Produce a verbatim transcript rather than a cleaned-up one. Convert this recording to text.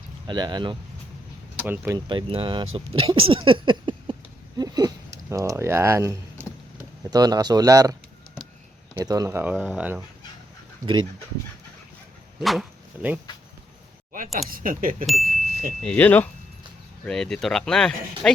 Ala ano, one point five na soft drinks. Oh, yan. Ito naka solar. Ito naka uh, ano, grid. Yun oh, galing. one thousand. Ayun oh. Ready to rock na. Ay.